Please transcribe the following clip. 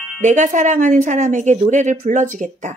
내가 사랑하는 사람에게 노래를 불러주겠다.